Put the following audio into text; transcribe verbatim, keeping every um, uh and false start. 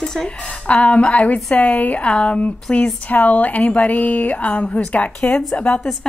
To say? Um, I would say um, please tell anybody um, who's got kids about this film.